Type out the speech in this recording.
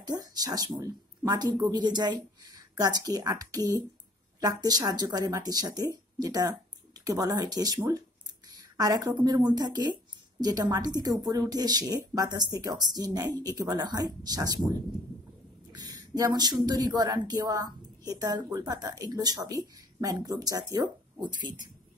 একটা শ্বাসমূল। মাটির গভীরে যায়, গাছকে আটকে রাখতে সাহায্য করে মাটির সাথে, যেটাকে বলা হয় ঠেসমূল। আর এক রকমের মূল থাকে যেটা মাটি থেকে উপরে উঠে এসে বাতাস থেকে অক্সিজেন নেয়, একে বলা হয় শ্বাসমূল। যেমন সুন্দরী, গরান, গেওয়া, হেতাল, গোলপাতা, এগুলো সবই ম্যানগ্রোভ জাতীয় উদ্ভিদ।